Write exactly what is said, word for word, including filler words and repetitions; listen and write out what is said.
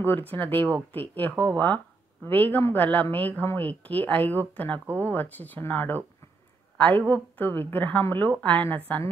గూర్చిన దేవోక్తి. యెహోవా వేగము గల మేఘము ఎక్కి ఐగుప్తునకు వచ్చుచున్నాడు. ఐగుప్తు విగ్రహములు ఆయన సన్ని.